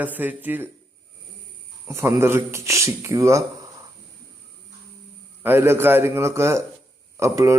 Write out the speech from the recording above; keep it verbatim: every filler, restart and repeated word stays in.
വെബ്സൈറ്റിൽ സന്ദർശിക്കുക. അതിലെ കാര്യങ്ങളൊക്കെ അപ്ലോഡ്.